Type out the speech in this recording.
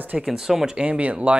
It's taken so much ambient light.